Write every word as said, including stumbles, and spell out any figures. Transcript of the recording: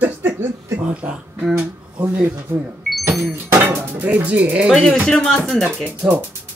としてるって。また。うん。これで書くよ。うん。そうだね。エージー、これで後ろ回すんだっけ？そう。